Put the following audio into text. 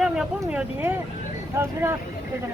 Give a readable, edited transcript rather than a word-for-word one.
Yapılmıyor diye tazminat ödemesi.